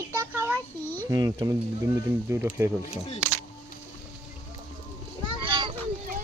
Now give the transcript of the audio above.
খাওয়াছি। তুমি তুমি তুমি দুটো খেয়ে ফেলছো।